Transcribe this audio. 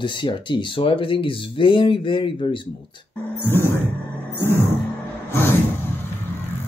The CRT, so everything is very, very, very smooth. 2, 1, vai.